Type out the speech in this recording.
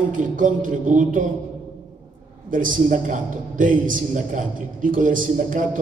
Anche il contributo del sindacato, dei sindacati, dico del sindacato.